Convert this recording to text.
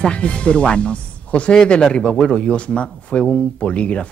Paisajes peruanos. José de la Riva-Agüero y Osma fue un polígrafo.